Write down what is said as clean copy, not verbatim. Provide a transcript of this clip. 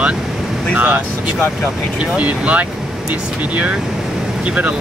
Please subscribe to our Patreon. If you like this video, give it a